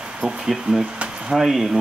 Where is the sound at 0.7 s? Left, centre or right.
Right.